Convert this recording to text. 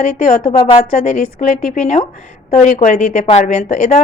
অথবা বাচ্চাদের স্কুলের টিফিনেও তৈরি করে দিতে পারবেন। তো এ।